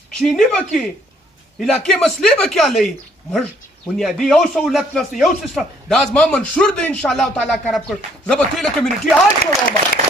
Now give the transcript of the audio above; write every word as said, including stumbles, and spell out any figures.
کښېني به کې، علاقې مسلې به کې حلوي. موږ بنیادي یو سهولت نشته، یو سیستم. دا زما منشور دی، انشاءالله تعالی کار کړ زه به تیله کمیونټي هال جوړوم.